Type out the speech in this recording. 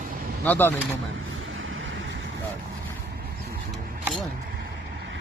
На даний момент. Так. Свідчення закриваємо.